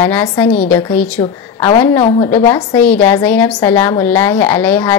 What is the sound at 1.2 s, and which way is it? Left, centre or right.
A woman's voice, left.